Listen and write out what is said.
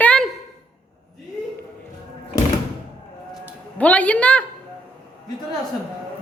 10 বলাইয়েন না, ভিতরে আসেন।